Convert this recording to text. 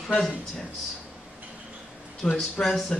Present tense to express an